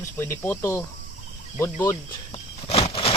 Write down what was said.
Pwede puto, budbud.